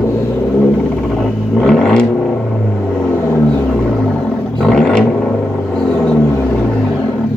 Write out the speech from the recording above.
(no speech)